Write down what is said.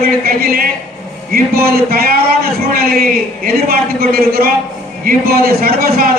கையிலே இப்போது தயாரான சூழ்நிலையை எதிர்பார்த்துக் கொண்டிருக்கிறோம். இப்போது சர்வசாதாரண.